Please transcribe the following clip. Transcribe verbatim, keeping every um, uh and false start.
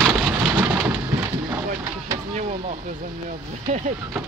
Ебать, еще сейчас него нахуй замнет, блядь.